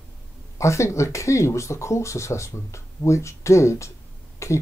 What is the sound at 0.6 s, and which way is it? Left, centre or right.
Speech, left.